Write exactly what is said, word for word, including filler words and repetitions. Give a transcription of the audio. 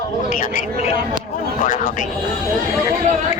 আছে বলে করা হবে।